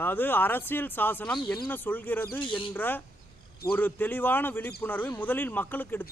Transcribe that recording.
அதாவது அரசியல் சாசனம் என்ன சொல்கிறது என்ற ஒரு தெளிவான விழிப்புணர்வை முதலில் மக்களுக்கு எடுத்து.